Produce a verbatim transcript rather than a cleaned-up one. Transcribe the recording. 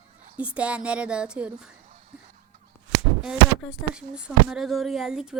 İsteyenlere dağıtıyorum. Evet arkadaşlar, şimdi sonlara doğru geldik ve